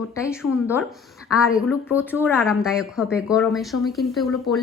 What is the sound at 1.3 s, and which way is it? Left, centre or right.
Speech, centre.